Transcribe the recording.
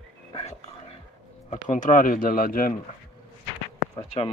Ecco. Al contrario della gemma, facciamo.